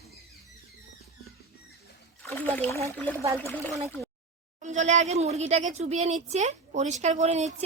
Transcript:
এখানে তুলে বালতি দিয়ে দেবো নাকি? গরম জলে আগে মুরগিটাকে চুবিয়ে নিচ্ছে, পরিষ্কার করে নিচ্ছে।